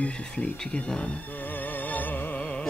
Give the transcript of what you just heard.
Beautifully together.